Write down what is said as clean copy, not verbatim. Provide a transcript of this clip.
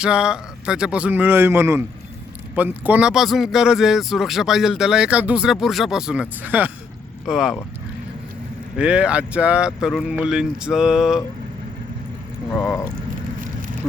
त्याच्यापासून मिळावी म्हणून. पण कोणापासून गरज आहे सुरक्षा पाहिजे त्याला? एका दुसऱ्या पुरुषापासूनच. वा वा. हे आजच्या तरुण मुलींचं.